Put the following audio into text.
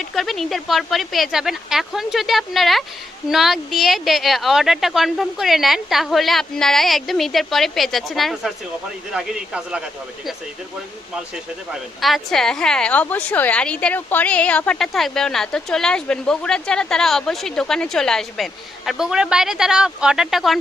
করবেন, ঈদের পরপরই পেয়ে যাবেন। এখন যদি আপনারা নক দিয়ে অর্ডারটা কনফার্ম করে নেন, তাহলে আপনারা একদম ঈদের পরে পেয়ে যাচ্ছেন। আর অফারটা ছাড়ছি, অফার ঈদের আগেই কাজে লাগাতে হবে, ঠিক আছে? ঈদের পরে কিন্তু মাল শেষ হতে পারবেন না। আচ্ছা, হ্যাঁ অবশ্যই। আর ঈদের পরে এই অফারটা থাকবেও না। তো চলে আসবেন বগুড়ার যারা, তারা অবশ্যই দোকানে চলে আসবেন। আর বগুড়ার বাইরে তারা অর্ডারটা।